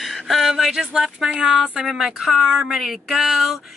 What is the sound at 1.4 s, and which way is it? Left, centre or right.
Speech, right.